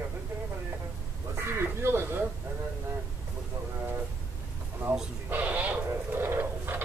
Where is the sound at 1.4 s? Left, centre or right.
Right.